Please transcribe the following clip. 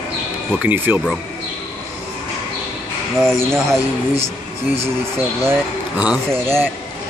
What can you feel, bro? Well, you know how you usually feel blood? Uh-huh. I feel that.